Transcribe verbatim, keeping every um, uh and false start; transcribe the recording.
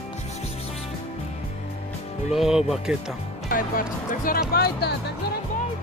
הוא לא בקטע. תחזור הביתה, תחזור הביתה.